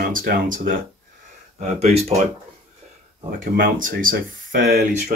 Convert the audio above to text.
Mounts down to the boost pipe that I can mount to, so fairly